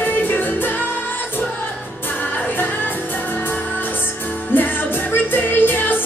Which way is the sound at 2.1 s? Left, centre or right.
Left.